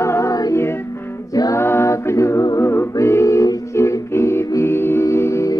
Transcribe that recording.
як любить тільки він.